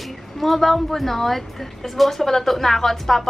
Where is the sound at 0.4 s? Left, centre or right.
Centre.